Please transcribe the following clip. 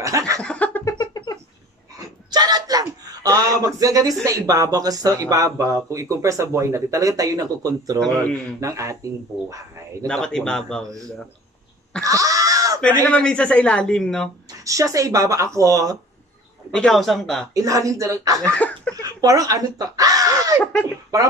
Charot lang! Ah, magsaganit sa ibabaw kasi sa ibabaw, kung i-compare sa buhay natin, talaga tayo nagkocontrol ng ating buhay. Dapat ibabaw. No? Pwede naman minsan sa ilalim, no? Siya sa ibabaw, ako. Ikaw, saan ka? Ilalim talaga. Parang ano to? Ay! Parang